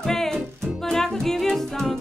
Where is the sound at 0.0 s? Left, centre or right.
Centre.